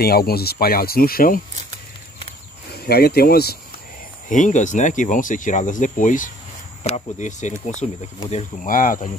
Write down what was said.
Tem alguns espalhados no chão. E aí tem umas ringas, né, que vão ser tiradas depois para poder serem consumidas. Aqui por dentro do mato, a gente